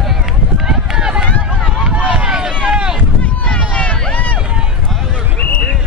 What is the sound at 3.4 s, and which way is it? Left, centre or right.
Vehicle, left.